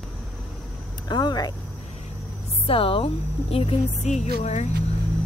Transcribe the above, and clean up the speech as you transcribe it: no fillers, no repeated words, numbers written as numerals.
All right, so you can see your